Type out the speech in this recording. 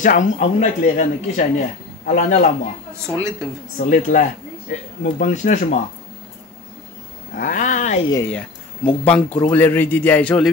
Amuna kile gana kishane. Ala na lama. Solid. Solid la. Mukbang shina shima. Yeah, yeah. Mukbang kuribole ready dia aise.